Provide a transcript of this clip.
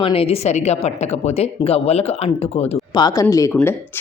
అనేది సరిగ్గా పట్టకపోతే గవ్వలకు అంటుకోదు. పాకం లేకుండా.